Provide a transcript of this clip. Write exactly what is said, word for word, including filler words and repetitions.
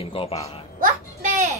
過吧。喂，咩？